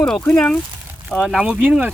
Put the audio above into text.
그냥 나무 비는 건.